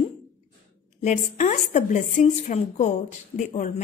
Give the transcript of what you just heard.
Let's ask the blessings from God the Almighty.